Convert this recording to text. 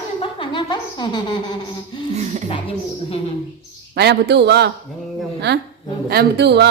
ไปย่างไป หลายยังบุญ ไปนำประตูบ่ ยัง ฮะ ไปนำประตูบ่